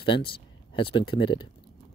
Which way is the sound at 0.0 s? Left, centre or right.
Left.